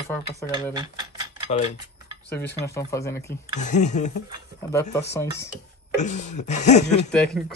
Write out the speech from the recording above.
Fala pra essa galera aí. Fala aí. O serviço que nós estamos fazendo aqui. Adaptações. Ajuste técnico.